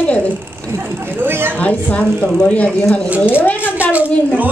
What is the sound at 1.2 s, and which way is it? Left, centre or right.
Speech, right.